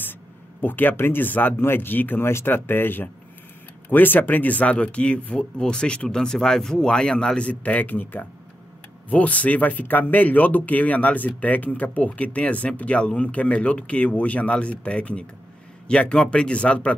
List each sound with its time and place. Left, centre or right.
0.6 s speech: left
9.1 s speech: left